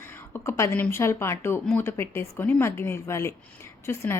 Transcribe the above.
ఒక 10 నిమిషాల పాటు మూత పెట్టేసుకొని మగ్గనివ్వాలి. చూస్తున్నారు.